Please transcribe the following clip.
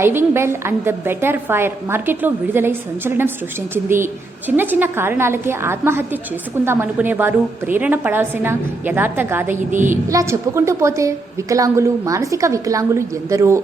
Diving Bell and the Better Fire మార్కెట్లో విడుదలై సంచలనం సృష్టించింది. చిన్న చిన్న కారణాలకే ఆత్మహత్య చేసుకుందామనుకునే వారు ప్రేరణ పడాల్సిన యథార్థ గాథ ఇది. ఇలా చెప్పుకుంటూ పోతే వికలాంగులు, మానసిక వికలాంగులు ఎందరో.